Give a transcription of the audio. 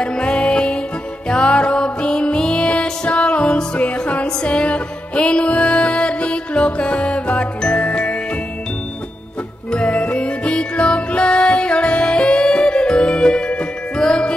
My. Daar op die meer sal ons weer gaan seil en hoor die klokke wat lui. Hoor hoe die klok lui, voeltjie.